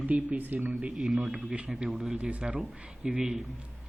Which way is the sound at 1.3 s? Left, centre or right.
Right.